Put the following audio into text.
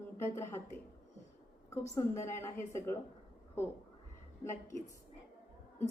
उमटत राहते. खूप सुंदर आहे ना हे सगळं? हो, नक्कीच.